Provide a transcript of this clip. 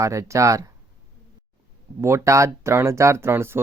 4000, Botad 3300.